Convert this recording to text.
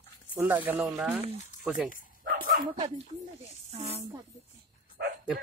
ఉందా గంధం ఉందా? పోసేయండి.